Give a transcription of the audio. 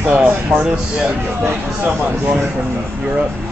The hardest. Yeah, thank you so much. Going from Europe.